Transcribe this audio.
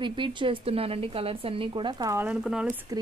Repeat చేస్తున్నానండి colours అన్నీ కూడా. కావాలనుకున్న వాళ్ళు స్క్రీన్.